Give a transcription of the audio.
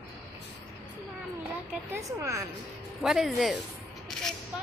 Mommy, look at this one. What is this? It's a